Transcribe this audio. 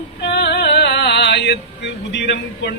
காயத்து உதிரம்.